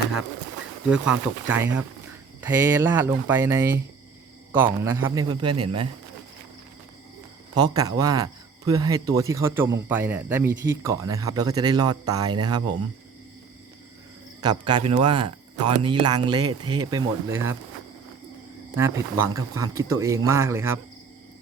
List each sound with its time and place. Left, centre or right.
0.9 s speech: centre
7.5 s speech: centre
14.4 s speech: centre
18.8 s speech: centre